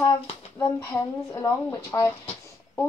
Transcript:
Have them pens along, which I